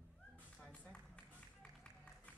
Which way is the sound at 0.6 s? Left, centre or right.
Centre.